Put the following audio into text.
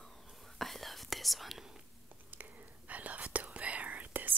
I love this one. I love to wear this.